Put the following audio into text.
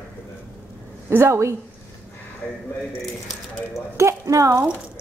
Zoe. Get, no.